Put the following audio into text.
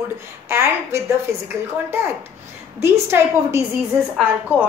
And with the physical contact. These type of diseases are called.